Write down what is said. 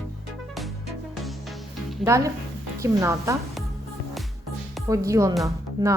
Далі кімната поділена на